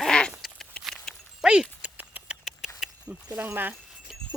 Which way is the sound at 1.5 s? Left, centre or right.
Centre.